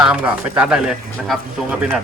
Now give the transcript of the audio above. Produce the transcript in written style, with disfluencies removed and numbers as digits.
ตามก็ไปจัดได้เลยนะครับทรงก็เป็นแบบ